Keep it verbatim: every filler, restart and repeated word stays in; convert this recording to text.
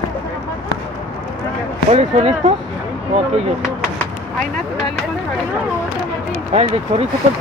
¿Cuáles son estos o aquellos? Hay naturales con chorizo. Ah, el de chorizo, ¿cuánto?